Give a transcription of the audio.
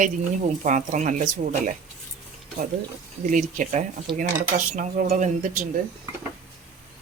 കരിഞ്ഞു പോകും, പാത്രം നല്ല ചൂടല്ലേ. അപ്പോൾ അത് ഇതിലിരിക്കട്ടെ. അപ്പോൾ ഇങ്ങനെ നമ്മുടെ കഷ്ണമൊക്കെ ഇവിടെ വെന്തിട്ടുണ്ട്.